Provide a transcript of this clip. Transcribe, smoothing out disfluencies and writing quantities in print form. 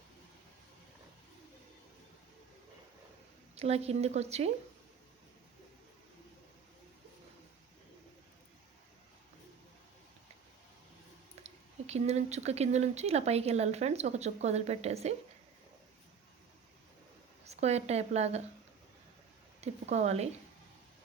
ఇలా కిందికి వచ్చి కింద నుంచి చుక్క కింద నుంచి ఇలా పైకి వెళ్ళాలి ఫ్రెండ్స్. ఒక చుక్క వదిలిపెట్టేసి స్క్వేర్ టైప్ లాగా తిప్పుకోవాలి.